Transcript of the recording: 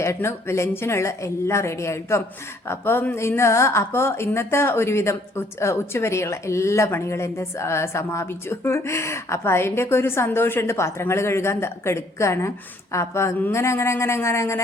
ചേട്ടന് ലഞ്ചിനുള്ള എല്ലാം റെഡി ആയിട്ടോ. അപ്പം ഇന്നത്തെ ഒരുവിധം ഉച്ചവരെയുള്ള എല്ലാ പണികളും എന്റെ സമാപിച്ചു. അപ്പം അതിന്റെയൊക്കെ ഒരു സന്തോഷമുണ്ട്. പാത്രങ്ങൾ കഴുകാൻ കെടുക്കുകയാണ്. അപ്പം അങ്ങനെ അങ്ങനെ അങ്ങനെ അങ്ങനെ അങ്ങനെ.